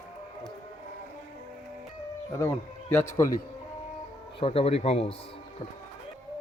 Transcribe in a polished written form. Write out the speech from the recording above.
দেখুন পেঁয়াজকলি, সরকারবাড়ি farm house.